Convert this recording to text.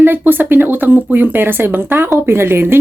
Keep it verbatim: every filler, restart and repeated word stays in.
Like po sa pinautang mo po yung pera sa ibang tao, pinalending.